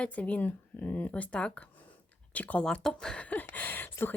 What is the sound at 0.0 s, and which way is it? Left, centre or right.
Speech, left.